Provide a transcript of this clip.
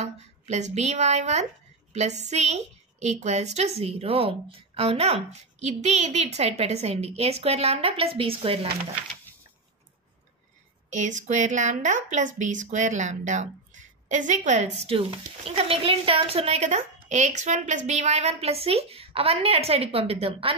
Plus by one plus c equals to 0, అవునా? ఇది ఇటు సైడ్ పెట్టేసేయండి. A square lambda plus b square lambda, a square lambda plus b square lambda is equals to, ఇంకా మిగిలిన terms ఉన్నాయి కదా, ax1 plus by1 plus c, అవన్నీ అటు సైడ్కి పంపిద్దాం.